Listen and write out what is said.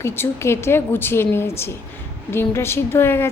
কিছু কেটে গুছিয়ে নিয়েছি। ডিমটা সিদ্ধ হয়ে গেছে।